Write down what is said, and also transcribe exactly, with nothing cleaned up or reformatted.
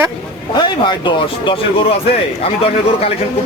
এই ভাই দশ দশের গরু আছে, আমি দশের গরু কালেকশন খুব।